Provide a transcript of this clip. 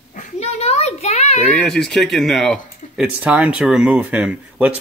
No, not like that. There he is. He's kicking now. It's time to remove him. Let's